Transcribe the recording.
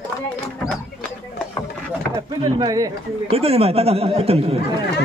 Pito ni mai, takam, pito ni.